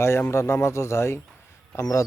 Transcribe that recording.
ভাই, আমরা নামাজও যাই, আমরা।